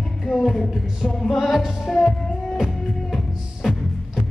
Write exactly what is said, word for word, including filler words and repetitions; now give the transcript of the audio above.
Go in so much space.